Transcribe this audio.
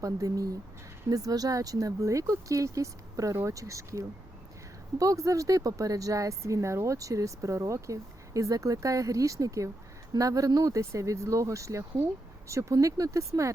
Пандемії, незважаючи на велику кількість пророчих шкіл. Бог завжди попереджає свій народ через пророків і закликає грішників навернутися від злого шляху, щоб уникнути смерті.